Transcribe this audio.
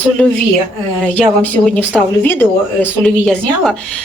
Сольові, я вам сьогодні вставлю відео, сольові я зняла.